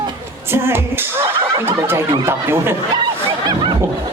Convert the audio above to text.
ใจ นี่ทำไมใจอยู่ต่ำจังวะเนี่ยโอ้